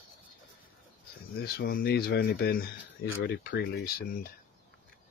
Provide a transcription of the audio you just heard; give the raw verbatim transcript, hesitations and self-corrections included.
So this one, these have only been, these are already pre-loosened.